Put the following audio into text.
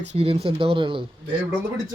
Experience എന്താ പറയുള്ളത്? ഇവിടെ ഒന്ന് പിടിച്ചു.